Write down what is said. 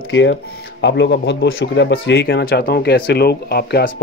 की है। आप लोगों का बहुत बहुत शुक्रिया। बस यही कहना चाहता हूँ कि ऐसे लोग आपके आसपास।